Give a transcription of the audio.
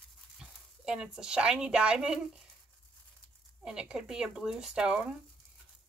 And it's a shiny diamond, and it could be a blue stone.